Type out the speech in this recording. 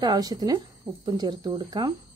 ആവശ്യത്തിന് ഉപ്പും ചേർത്ത് കൊടുക്കാം.